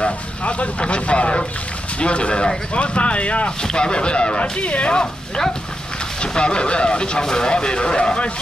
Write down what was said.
100落，你讲一个哦。我三个啊。 100个要来无？四个哦。 100个要来，你穿过我卖落啊。